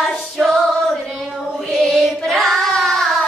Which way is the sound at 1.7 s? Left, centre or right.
Centre.